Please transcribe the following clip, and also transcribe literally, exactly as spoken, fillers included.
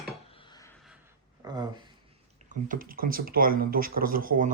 Е, концеп- Концептуально дошка розрахована.